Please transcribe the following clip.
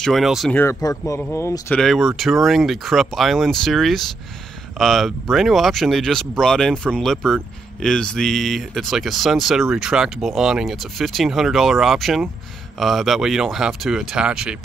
Joey Nelson here at Park Model Homes. Today we're touring the Krupp Island series. Brand new option they just brought in from Lippert is it's like a Sunsetter retractable awning. It's a $1,500 option. That way you don't have to attach a